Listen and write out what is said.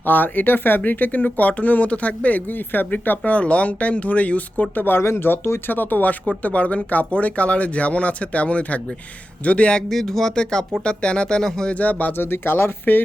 আর এটার ফ্যাব্রিকটা কিন্তু কটনের মতো থাকবে। এই ফ্যাব্রিকটা আপনারা লং টাইম ধরে ইউজ করতে পারবেন, যত ইচ্ছা তত ওয়াশ করতে পারবেন। কাপড়ে কালারে যেমন আছে তেমনই থাকবে। যদি একদিন ধোয়াতে কাপড়টা তেনা তেনা হয়ে যায় বা যদি কালার ফেড